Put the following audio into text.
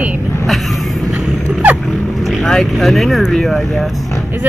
Like an interview, I guess. Is